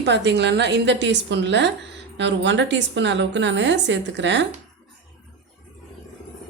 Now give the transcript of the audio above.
பார்த்தீங்களான்னா இந்த டீஸ்பூனில் நான் ஒரு 1.5 டீஸ்பூன் அளவுக்கு நான் சேர்த்துக்கிறேன்.